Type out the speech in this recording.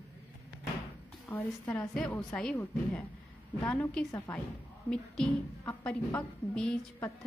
और इस तरह से ओसाई होती है। दानों की सफाई, मिट्टी, अपरिपक्व बीज, पत्थर।